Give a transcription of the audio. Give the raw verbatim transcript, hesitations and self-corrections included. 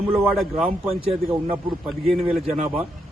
వేములవాడ గ్రామ పంచాయతీగా ఉన్నప్పుడు పదిహేను వేల జనాభా.